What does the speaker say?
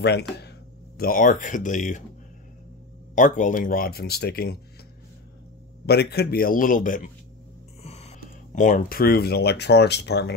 Prevent the arc welding rod from sticking, but it could be a little bit more improved in the electronics department.